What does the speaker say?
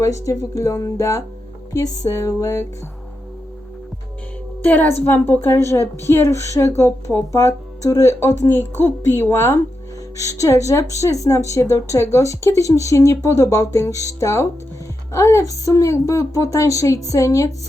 Właśnie wygląda piesełek. Teraz Wam pokażę pierwszego popa, który od niej kupiłam. Szczerze przyznam się do czegoś, kiedyś mi się nie podobał ten kształt, ale w sumie jakby po tańszej cenie.